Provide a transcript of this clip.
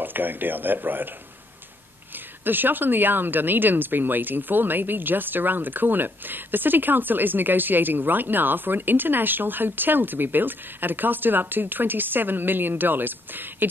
Going down that road. The shot in the arm Dunedin's been waiting for may be just around the corner. The City Council is negotiating right now for an international hotel to be built at a cost of up to $27 million. It's